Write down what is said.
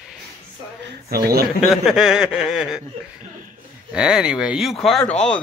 Silence. Anyway, you carved all of